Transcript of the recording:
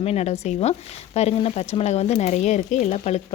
நடவு செய்வோம். பாருங்க, இன்னும் பச்சை மிளகா வந்து நிறைய இருக்குது. எல்லாம் பழுக்க.